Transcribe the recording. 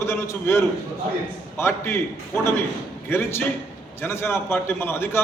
దినోత్సవం వేరు. పార్టీ కూటమి గెలిచి జనసేన పార్టీ మనం అధికారం.